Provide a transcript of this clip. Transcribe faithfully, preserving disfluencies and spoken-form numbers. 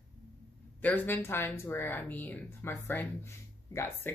There's been times where, I mean, my friend got sick.